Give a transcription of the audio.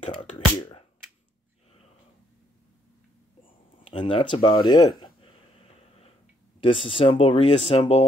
Cocker here. And that's about it. Disassemble, reassemble.